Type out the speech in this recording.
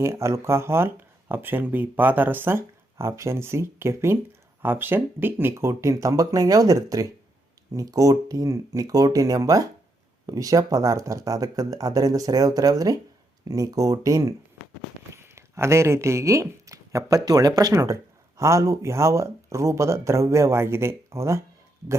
A alcohol, option B ಪಾದರಸ, option C caffeine, option D nicotine. ತಂಬಾಕಿನಾಗ ಯಾವ್ದು ಇರುತ್ತೆ ರೀ? Nicotine. Nicotine ಎಂಬ ವಿಷ ಪದಾರ್ಥ ಇರ್ತದೆ. ಅದಕ್ಕೆ ಅದರಿಂದ ಸರಿಯಾದ ಉತ್ತರ ಯಾವ್ದು ರೀ? ನಿಕೋಟಿನ್. ಅದೇ ರೀತಿಯಾಗಿ 77ನೇ ಪ್ರಶ್ನೆ ನೋಡ್ರಿ. ಹಾಲು ಯಾವ ರೂಪದ ದ್ರವ್ಯವಾಗಿದೆ? ಹೌದಾ?